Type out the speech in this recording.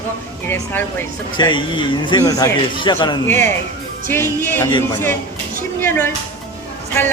이래 살고 있습니다. 제2 인생을 다시 시작하는 예, 제2의 단계군요. 인생 10년을.